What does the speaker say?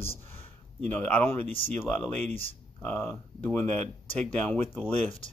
You know, I don't really see a lot of ladies doing that takedown with the lift.